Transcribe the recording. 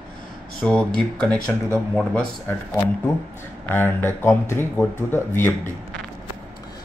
So give connection to the Modbus at COM2, and COM3 go to the VFD.